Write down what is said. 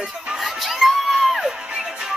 Gino!